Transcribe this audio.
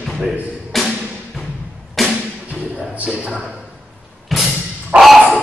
Bass. You hit that same time. Awesome!